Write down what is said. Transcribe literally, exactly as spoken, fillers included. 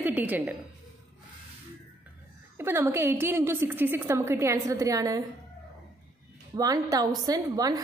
കിട്ടിയിട്ടുണ്ട്. ഇപ്പോൾ നമുക്ക് eighteen into sixty six നമുക്ക് കിട്ടിയ ആൻസർ എത്രയാണ്? One thousand one.